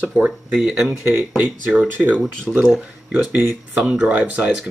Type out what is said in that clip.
Support the MK802, which is a little USB thumb drive size